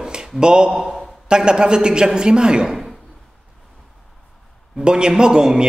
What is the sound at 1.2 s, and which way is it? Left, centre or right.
A man's voice, right.